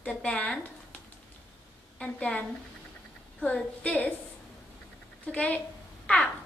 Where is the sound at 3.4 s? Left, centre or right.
Centre.